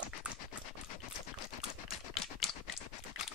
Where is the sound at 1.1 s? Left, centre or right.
Left.